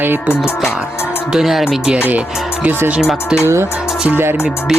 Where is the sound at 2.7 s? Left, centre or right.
Right.